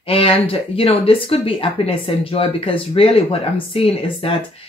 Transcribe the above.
And, you know, this could be happiness and joy, because really what I'm seeing is that